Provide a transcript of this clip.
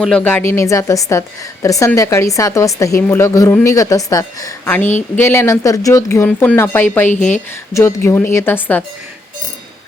मुलं गाडीने जात असतात. तर संध्याकाळी 7 वाजता ही मुलं घरून निघत असतात आणि गेल्यानंतर ज्योत घेऊन पुन्हा पायी पायी हे ज्योत घेऊन येत असतात.